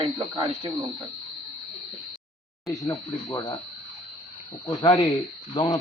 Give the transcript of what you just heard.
ఇంట్లో కానిస్టేబుల్ ఉంటాడు. చేసినప్పటికి కూడా ఒక్కోసారి దొంగ.